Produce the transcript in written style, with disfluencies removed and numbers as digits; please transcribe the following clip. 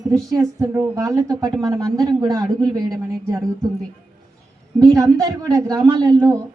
కృషి చేస్తున్నారు. వాళ్ళతో పాటు మనం అందరం కూడా అడుగులు వేయడం అనేది జరుగుతుంది. మీరందరూ కూడా గ్రామాలలో.